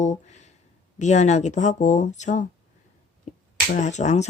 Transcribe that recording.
미안하기도 하고 해서 그걸 아주.